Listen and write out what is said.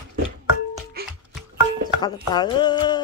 Có tao.